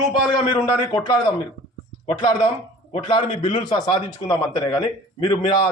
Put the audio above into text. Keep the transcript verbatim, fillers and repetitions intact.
రూపాయలుగా మీరు ఉండాలి. కొట్లాడదాం, మీరు కొట్లాడదాం, కొట్లాడి మీ బిల్లులు సా- సాధించుకుందాం అంతేనే. కానీ మీరు మీరు ఆ.